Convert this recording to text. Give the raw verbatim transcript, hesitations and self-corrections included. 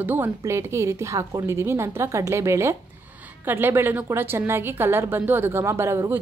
ಒಂದು ಪ್ಲೇಟ್ಗೆ ಈ ರೀತಿ ಹಾಕ್ಕೊಂಡಿದ್ದೀವಿ. ನಂತರ ಕಡಲೆಬೇಳೆ, ಕಡಲೆಬೇಳೆನೂ ಕೂಡ ಚೆನ್ನಾಗಿ ಕಲರ್ ಬಂದು ಅದು ಘಮ ಬರೋವರೆಗೂ.